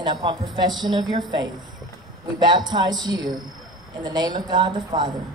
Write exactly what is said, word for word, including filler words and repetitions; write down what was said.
And upon profession of your faith, we baptize you in the name of God the Father,